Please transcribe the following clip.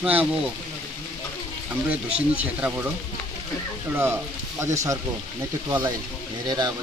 अब हाम्रो धुसिनी क्षेत्रबाट एउटा अजय सरको नेतृत्वलाई हेरेर अब।